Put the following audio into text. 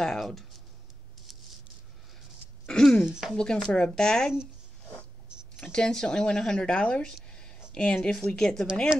Looking for a bag to instantly win $100. And if we get the Bonanza.